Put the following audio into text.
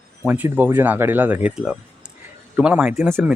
वंचित बहुजन आघाडीला घेतलं. तुम्हाला माहिती नसेल.